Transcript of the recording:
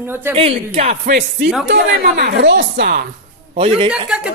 El cafecito de Mamá Rosa. Oye, que.